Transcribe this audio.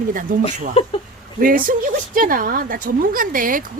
게 난 너무 좋아. 왜 숨기고 싶잖아. 나 전문가인데 그거.